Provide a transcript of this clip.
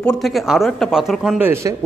উপর থেকে আরও একটা পাথরখণ্ড এসে।